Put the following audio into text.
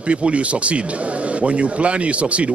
People, you succeed. When you plan, you succeed.